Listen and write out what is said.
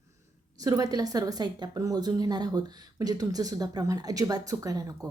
सुरुवातीला सर्व साहित्य आपण मोजून घेणार आहोत, म्हणजे तुमचंसुद्धा प्रमाण अजिबात चुकायला नको.